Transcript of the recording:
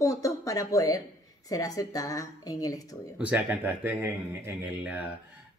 Puntos para poder ser aceptada en el estudio. O sea, cantaste en el